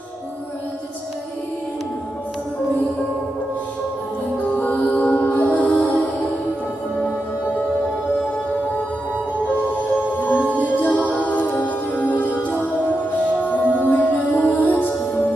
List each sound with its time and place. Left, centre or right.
4.6 s mantra: left
10.3 s music: right
10.8 s music: centre
13.5 s music: left